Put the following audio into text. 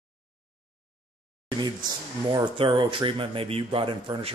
Needs more thorough treatment. Maybe you brought in furniture.